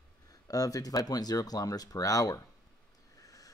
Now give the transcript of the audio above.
of 55.0 kilometers per hour.